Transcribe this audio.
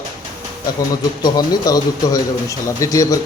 এখনও যুক্ত হননি তারাও যুক্ত হয়ে যাবেন ইনশাল্লাহ। ডিটিএফের।